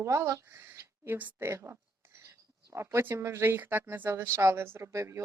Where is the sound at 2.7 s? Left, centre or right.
Right.